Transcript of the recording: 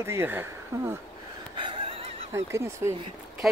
Deer. Oh, thank goodness we came.